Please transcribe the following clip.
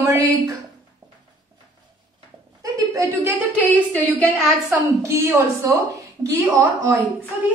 Turmeric. Then to get the taste, you can add some ghee also, ghee or oil. So